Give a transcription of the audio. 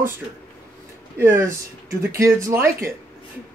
Coaster is, do the kids like it?